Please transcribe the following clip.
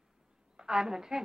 I'm an attorney.